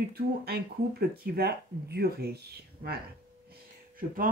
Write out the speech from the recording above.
Du tout un couple qui va durer. Voilà. Je pense.